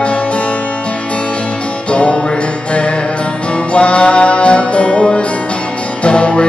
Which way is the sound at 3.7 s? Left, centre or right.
Left.